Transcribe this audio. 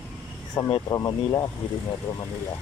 Sa Metro Manila at within Metro Manila.